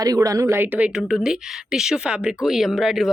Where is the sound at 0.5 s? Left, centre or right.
Right.